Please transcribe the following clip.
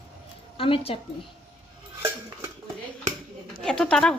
আমের চাটনি। এত তাড়া।